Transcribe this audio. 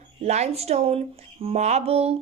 limestone, marble.